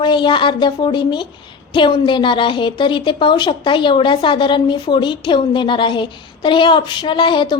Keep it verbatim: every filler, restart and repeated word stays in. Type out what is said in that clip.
या अर्ध्या फोडी मी ठेवून देणार आहे. तर इथे पाहू शकता, एवढ्या साधारण मी फोडी ठेवून देणार आहे. तर हे ऑप्शनल आहे.